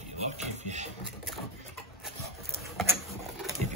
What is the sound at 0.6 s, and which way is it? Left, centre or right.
Printer, right.